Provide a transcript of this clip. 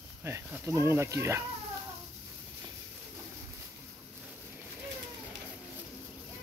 É, tá todo mundo aqui já.